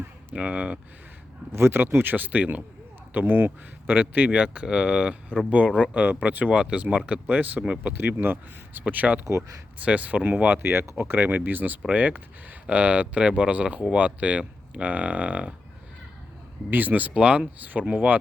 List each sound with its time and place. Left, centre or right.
0.3 s speech: right
1.5 s speech: right
2.1 s speech: right
4.3 s speech: centre
6.5 s speech: right
7.9 s speech: right
8.8 s speech: right
10.5 s speech: right
11.2 s speech: right
16.6 s speech: right
17.2 s speech: right